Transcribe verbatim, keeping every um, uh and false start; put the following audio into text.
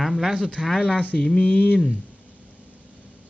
ำและสุดท้ายราศีมีน